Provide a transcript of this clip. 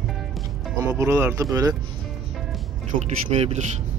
Ama buralarda böyle çok düşmeyebilir.